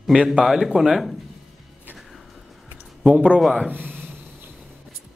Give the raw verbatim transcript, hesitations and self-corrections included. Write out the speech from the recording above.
Metálico, né? Vamos provar.